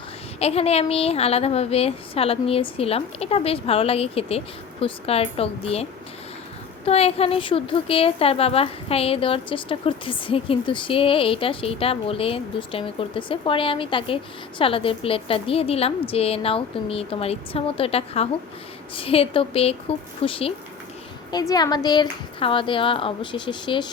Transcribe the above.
এখানে আমি আলাদাভাবে সালাদ নিয়েছিলাম, এটা বেশ ভালো লাগে খেতে ফুচকার টক দিয়ে। তো এখানে শুদ্ধকে তার বাবা খাইয়ে দেওয়ার চেষ্টা করতেছে, কিন্তু সে এইটা সেইটা বলে দুষ্টামি করতেছে। পরে আমি তাকে সালাদের প্লেটটা দিয়ে দিলাম যে নাও তুমি তোমার ইচ্ছা মতো এটা খাও। সে তো পেয়ে খুব খুশি। এই যে আমাদের খাওয়া দাওয়া অবশেষে শেষ।